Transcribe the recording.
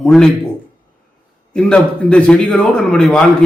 முல்லைப்பூ, இந்த செடிகளோடு நம்முடைய வாழ்க்கை.